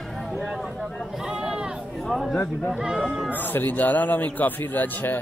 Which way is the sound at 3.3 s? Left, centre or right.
Left.